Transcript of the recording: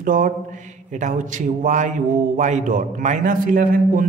Dot, এটা হচ্ছে Y O Y dot. -11 কোন